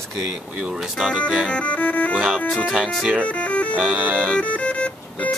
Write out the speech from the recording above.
Basically, you restart the game. We have two tanks here, and the